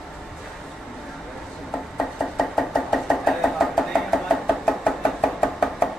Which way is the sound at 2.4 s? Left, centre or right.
Centre.